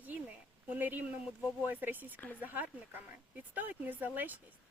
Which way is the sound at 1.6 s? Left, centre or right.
Right.